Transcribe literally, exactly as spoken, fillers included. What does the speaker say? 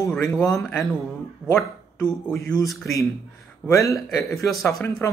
Ringworm and what to use cream? Well, if you're suffering from